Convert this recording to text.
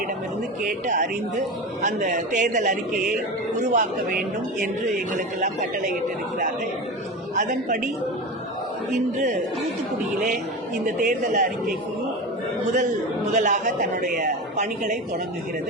இடமிருந்து கேட்டு அறிந்து அந்த தேர்தல் அறிக்கையை உருவாக்க வேண்டும் என்று எங்களுக்கெல்லாம் கட்டளையிட்டிருக்கிறார்கள். அதன்படி இன்று தூத்துக்குடியிலே இந்த தேர்தல் அறிக்கை குழு முதலாக தன்னுடைய பணிகளை தொடங்குகிறது.